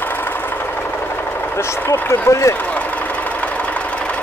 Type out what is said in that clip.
Да что ты, блядь?